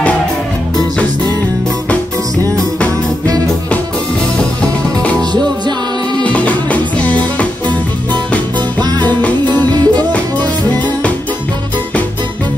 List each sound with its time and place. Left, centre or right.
6.2 s music: centre